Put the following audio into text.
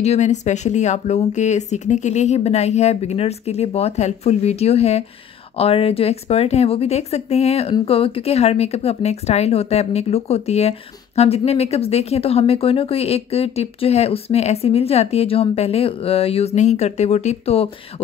Video मैंने specially आप लोगों के सीखने के लिए ही बनाई है, बिगिनर्स के लिए बहुत हेल्पफुल वीडियो है और जो एक्सपर्ट हैं वो भी देख सकते हैं उनको, क्योंकि हर मेकअप का अपना एक स्टाइल होता है, अपनी एक लुक होती है। हम जितने मेकअप्स देखें तो हमें कोई ना कोई एक टिप जो है उसमें ऐसी मिल जाती है जो हम पहले यूज़ नहीं करते वो टिप, तो।